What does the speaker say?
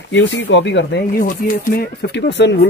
ये उसी की कॉपी करते हैं। ये होती है, इसमें 50% वुल।